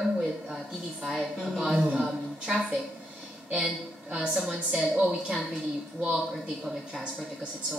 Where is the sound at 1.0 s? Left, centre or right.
Centre.